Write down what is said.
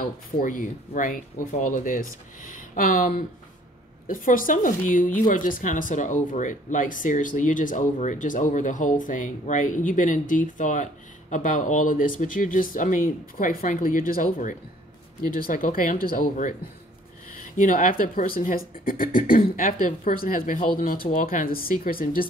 For you, right, with all of this. For some of you, you are just kind of sort of over it. Like, seriously, you're just over it, just over the whole thing, right? And you've been in deep thought about all of this, but you're just, I mean, quite frankly, you're just over it. You're just like, okay, I'm just over it. You know, after a person has been holding on to all kinds of secrets and just